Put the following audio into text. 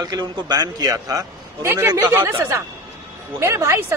के लिए उनको बैन किया था और उन्होंने कहा देखिए, मिल गई ना सजा मेरे भाई।